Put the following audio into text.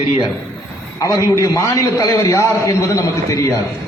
தெரியாது. அவர்களுடைய மாநில தலைவர் யார் என்பது நமக்கு தெரியாது.